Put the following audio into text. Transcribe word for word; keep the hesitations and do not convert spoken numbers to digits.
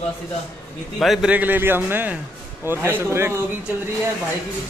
सीधा भाई ब्रेक ले लिया हमने, और कैसे ब्रेक चल रही है भाई की।